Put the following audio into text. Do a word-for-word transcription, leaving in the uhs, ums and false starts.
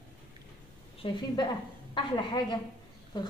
شايفين بقى أحلى حاجة في.